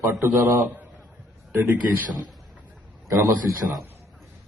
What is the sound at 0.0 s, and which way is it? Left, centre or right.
Speech, right.